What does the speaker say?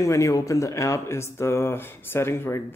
When you open the app is the settings right